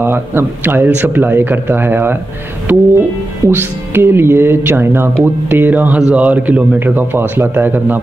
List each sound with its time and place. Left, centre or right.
0.0 s speech: right